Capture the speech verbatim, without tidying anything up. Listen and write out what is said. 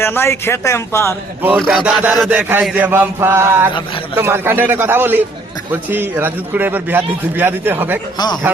নাই খেটেম্পার। বউটা দাদার দেখাই যে বাম্পার। তো মাঝখানটা একটা কথা বলি, বলছি রাজুত করে এবার বিয়া দিতে বিয়া দিতে হবে। হ্যাঁ।